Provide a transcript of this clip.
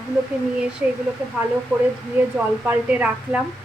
এগুলোকে নিয়ে এসে এগুলোকে ভালো করে ধুয়ে জল পাল্টে রাখলাম।